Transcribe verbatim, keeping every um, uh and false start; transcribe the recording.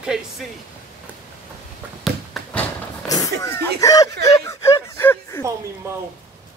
K C. Jesus Christ. Call me Mo.